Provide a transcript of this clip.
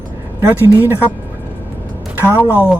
แล้วทีนี้นะครับ เท้าเรา